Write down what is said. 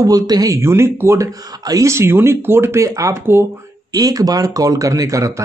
बोलते हैं unique code. इस यूनिक कोड पे आपको एक बार कॉल करने का रहता है।